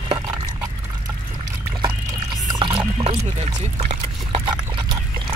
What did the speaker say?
Добре, дайте.